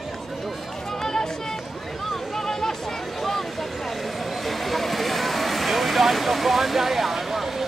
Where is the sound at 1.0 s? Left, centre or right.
Centre.